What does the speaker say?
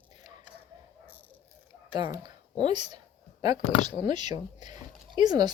Так, ось так вийшло. Ну що, із